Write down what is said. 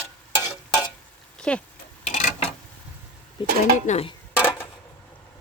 โอเค ปิดไว้นิดหน่อย